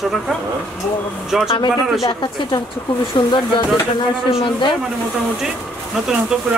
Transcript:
টাকা। আমি একটু দেখাচ্ছি, এটা হচ্ছে খুবই সুন্দর জর্জেট বেনারসির মধ্যে, মানে মোটামুটি নতুন নতুন করে।